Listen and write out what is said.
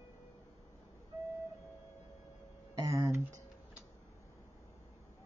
And.